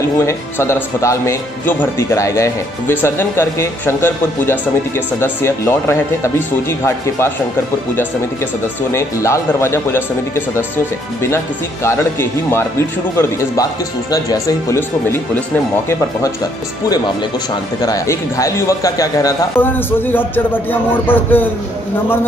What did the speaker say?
हुए हैं सदर अस्पताल में जो भर्ती कराए गए हैं। विसर्जन करके शंकरपुर पूजा समिति के सदस्य लौट रहे थे, तभी सोजी घाट के पास शंकरपुर पूजा समिति के सदस्यों ने लाल दरवाजा पूजा समिति के सदस्यों से बिना किसी कारण के ही मारपीट शुरू कर दी। इस बात की सूचना जैसे ही पुलिस को मिली, पुलिस ने मौके पर पहुंचकर इस पूरे मामले को शांत कराया। एक घायल युवक का क्या कहना था? सोजी घाट चरबटिया मोड़ पर नंबर।